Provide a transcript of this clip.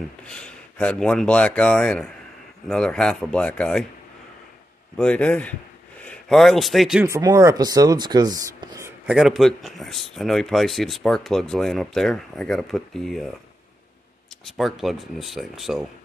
Had one black eye and another half a black eye. But, alright, well, stay tuned for more episodes, because I got to put, I know you probably see the spark plugs laying up there. I got to put the spark plugs in this thing, so.